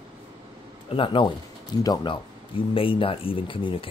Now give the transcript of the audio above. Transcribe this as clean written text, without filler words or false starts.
Not knowing. You don't know. You may not even communicate.